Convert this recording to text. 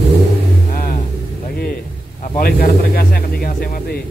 Nah, lagi. Apalagi karakter gasnya ketika AC mati.